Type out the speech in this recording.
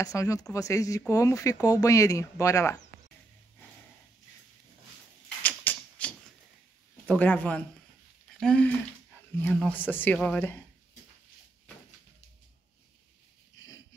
Junto com vocês de como ficou o banheirinho. Bora lá. Tô gravando. Minha Nossa Senhora.